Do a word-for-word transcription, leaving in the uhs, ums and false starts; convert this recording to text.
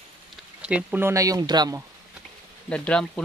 Ito yung puno na yung drum, oh. The drum puno.